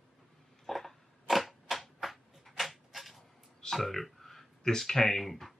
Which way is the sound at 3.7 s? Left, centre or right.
Centre.